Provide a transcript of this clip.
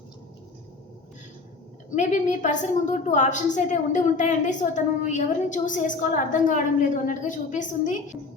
Maybe మీ person ముందు 2 options అయితే ఉండి ఉంటాయండి. సో తను ఎవరిని చూస్ చేసుకోవాలో అర్థం కావడం లేదు అన్నట్టుగా చూపిస్తుంది.